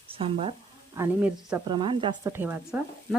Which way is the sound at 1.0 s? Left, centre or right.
Centre.